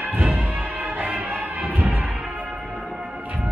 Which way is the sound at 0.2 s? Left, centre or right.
Right.